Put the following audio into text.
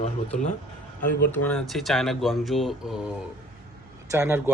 রহমতুল্লাহ। আমি বর্তমানে আছি চায়না গুয়াংজু, চায়নার।